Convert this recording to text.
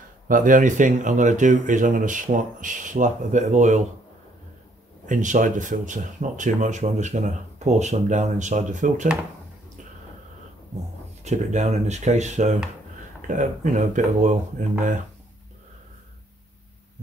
But the only thing I'm going to do is I'm going to slap a bit of oil inside the filter. Not too much, but I'm just going to pour some down inside the filter. Or tip it down in this case, so get a bit of oil in there.